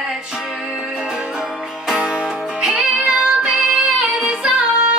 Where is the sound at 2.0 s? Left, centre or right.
Centre.